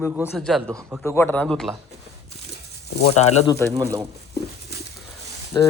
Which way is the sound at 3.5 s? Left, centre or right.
Centre.